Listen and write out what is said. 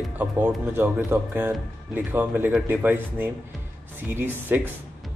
About में जाओगे तो आपके यहाँ लिखा हुआ मिलेगा device name series 6।